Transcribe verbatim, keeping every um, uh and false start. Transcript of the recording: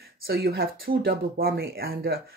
So you have two double whammy and uh,